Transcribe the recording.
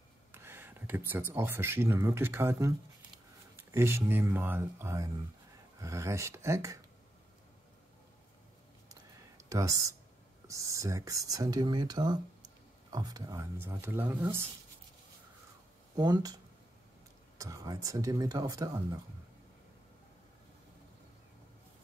Da gibt es jetzt auch verschiedene Möglichkeiten. Ich nehme mal ein Rechteck, das 6 cm auf der einen Seite lang ist und 3 cm auf der anderen.